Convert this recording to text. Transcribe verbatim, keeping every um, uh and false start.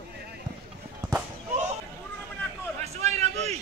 Unul rămâne acolo! Așa rămâi!